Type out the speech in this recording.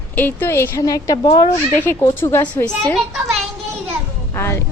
এই তো এখানে একটা বড় দেখে কচু গাছ হয়েছে। আর।